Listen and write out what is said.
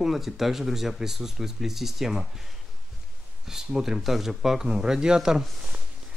Комнате также, друзья, присутствует сплит-система. Смотрим также по окну радиатор.